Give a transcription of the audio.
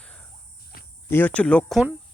এই হচ্ছে লক্ষণ।